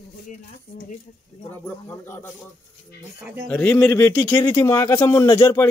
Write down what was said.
अरे मेरी बेटी खेल रही थी, माँ कसम, वो नजर पड़।